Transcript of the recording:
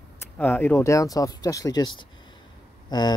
It all down. So I've actually just